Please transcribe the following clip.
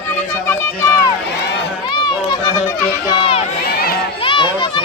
కేశవర్జితాయ నమః. ఓం బృహత్యుత్యాయ నమః. ఓం.